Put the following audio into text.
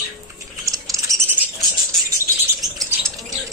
(no speech)